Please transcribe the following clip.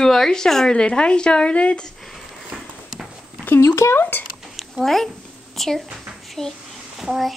You are Charlotte. Hi, Charlotte. Can you count? 1, 2, 3, 4.